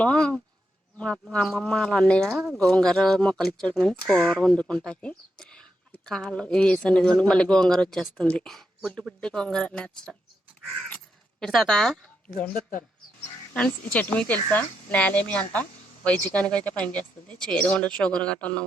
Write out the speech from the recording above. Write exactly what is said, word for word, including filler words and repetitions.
మా అమ్మమ్మ వాళ్ళ అన్నయ్య గోంగూర మొక్కలు ఇచ్చాడు ఫ్రెండ్స్, కూర వండుకుంటాకి. కాళ్ళు వేసాను, ఇదిగోండి మళ్ళీ గోంగూర వచ్చేస్తుంది. బుడ్డి బుడ్డి గోంగూర నేచురల్. ఇటు తాత. ఇది వండుతారు. ఫ్రెండ్స్, ఈ చెట్టు మీకు తెలుసా? నేలేమి అంట. వైద్యకానికి అయితే పనిచేస్తుంది. చేదు ఉండదు, షుగర్ గట్రా ఉన్న.